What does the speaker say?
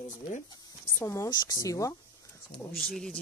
زوين. Sans manches كسيوه وبال gilet.